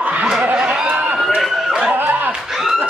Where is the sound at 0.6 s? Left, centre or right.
Right.